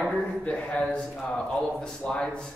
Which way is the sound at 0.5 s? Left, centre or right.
Centre.